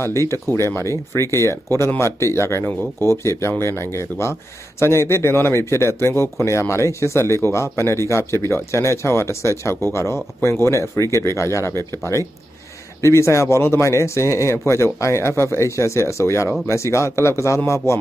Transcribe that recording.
လိတစ်ခုတည်းမှာတင် free kick ရဲ့9.1%ကိုဂိုးအဖြစ်ပြောင်းလဲနိုင်ခဲ့သူပါ။စံချိန်အသစ်တင်သွားနိုင်ပြီဖြစ်တဲ့သွင်းဂိုး900မှာလည်း84ဂိုးကပင်နယ်တီကဖြစ်ပြီးတော့ကျန်တဲ့616ဂိုးကတော့အဖွင့်ဂိုးနဲ့ free kick တွေကရတာပဲဖြစ်ပါတယ်။ပြည်ပြည်ဆိုင်ရာဘောလုံးသမိုင်းနဲ့စာရင်းအင်းအဖွဲ့ချုပ် IFFHS ရဲ့အဆိုအရတော့မက်ဆီကကလပ်ကစားသမားဘဝ